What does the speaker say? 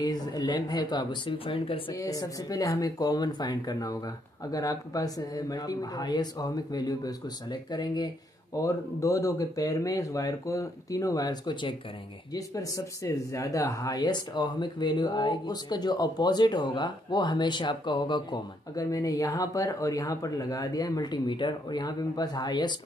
Lamp है तो आप उससे भी फाइंड कर सकते हैं। सबसे पहले हमें कॉमन फाइंड करना होगा। अगर आपके पास multi highest ohmic value पे उसको सेलेक्ट करेंगे और दो दो के पेयर में इस वायर को, तीनों वायर्स को चेक करेंगे। जिस पर सबसे ज़्यादा highest ohmic value आएगी उसका जो अपोजिट होगा वो हमेशा आपका होगा कॉमन। अगर मैंने यहाँ पर और यहाँ पर लगा दिया है मल्टीमीटर और यहाँ पे मेरे पास हाईएस्ट